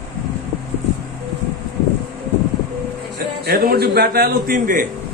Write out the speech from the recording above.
এর মধ্যে বেটা এলো তিনটে।